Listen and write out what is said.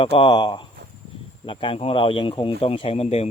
แล้วก็ หลักการของเรายังคงต้องใช้เหมือนเดิม